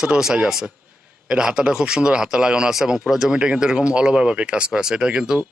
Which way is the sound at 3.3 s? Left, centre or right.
Centre.